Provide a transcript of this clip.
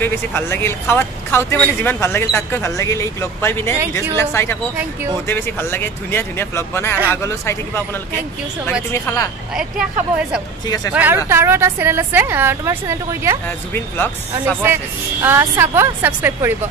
বেছি ভাল লাগিল খাওঁতে, মানে যিমান ভাল লাগিল তাতকৈ ভাল লাগিল এইক লগ পাই পিনে। ভিডিঅ'বিলাক চাই থাকো, বহুতে বেছি ভাল লাগে, ধুনীয়া ধুনীয়া ভ্লগ বনাই আৰু আগলৈও চাই থাকিব আপোনালোকে। Thank you so much. তুমি খালা? এতিয়া খাবহে যাওঁ। ঠিক আছে। আৰু তাৰো এটা চেনেল আছে, তোমাৰ চেনেলটো কৈ দিয়া। জুবিন ভ্লগছ। চাব, ছাবস্ক্ৰাইব কৰিব।